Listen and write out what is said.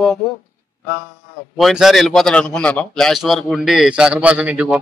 పోయినసారి వెళ్ళిపోతాడు అనుకున్నాను, లాస్ట్ వరకు ఉండి శేఖర్ బాషా ఇంటికి.